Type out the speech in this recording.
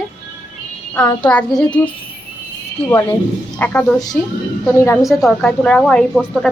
তো আজকে যেহেতু কি বলে একাদশী, তো নিরামিষের তরকারি তুলে রাখবো। আর এই পোস্তটা।